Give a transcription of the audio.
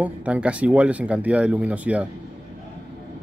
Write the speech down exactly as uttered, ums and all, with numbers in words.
Están casi iguales en cantidad de luminosidad.